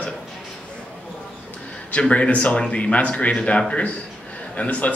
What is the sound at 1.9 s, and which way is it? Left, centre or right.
A man's voice, left.